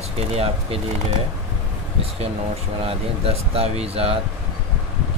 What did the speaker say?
इसके लिए आपके लिए जो है इसके नोट्स बना दिए। दस्तावेज़ात।